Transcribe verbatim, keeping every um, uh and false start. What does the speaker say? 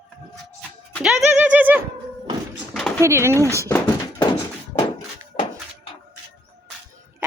যা যা যা যা যা, হেঁটে নিয়ে আসি।